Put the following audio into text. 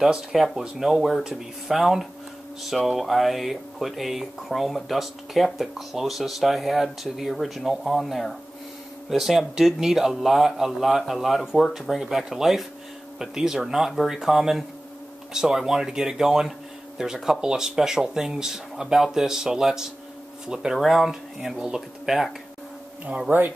Dust cap was nowhere to be found, so I put a chrome dust cap, the closest I had to the original, on there. This amp did need a lot, a lot, a lot of work to bring it back to life, but these are not very common, so I wanted to get it going. There's a couple of special things about this, so let's flip it around and we'll look at the back. Alright,